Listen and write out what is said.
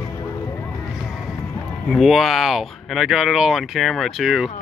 Wow, and I got it all on camera too.